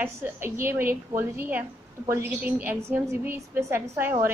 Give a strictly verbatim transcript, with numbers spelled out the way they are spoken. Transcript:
ये मेरी एक टोपोलॉजी है, टोपोलॉजी के तीन एक्सियम्स भी इस पर सेटिस्फाई हो रहे।